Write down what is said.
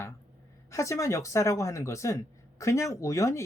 하지만 역사라고 하는 것은 그냥 우연히